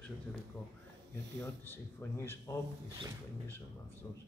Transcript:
Εξωτερικό. Γιατί όποιοι συμφωνήσουμε με αυτούς.